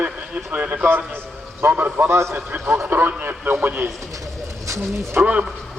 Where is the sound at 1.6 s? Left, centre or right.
Right.